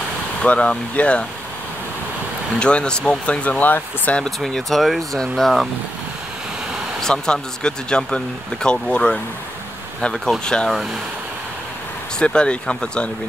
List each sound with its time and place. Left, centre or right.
0.4 s speech: centre
2.6 s speech: centre
4.2 s speech: centre
7.0 s speech: centre
12.2 s speech: centre